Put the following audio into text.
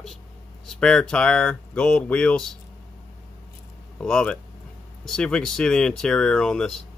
Spare tire, gold wheels. I love it. Let's see if we can see the interior on this.